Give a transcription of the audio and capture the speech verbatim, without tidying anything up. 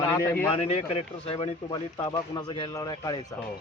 माननीय माननीय कलेक्टर साहेबांनी तुम्हाला ताबा कुणाचा घ्यायला लावलाय? काळेचा. हो.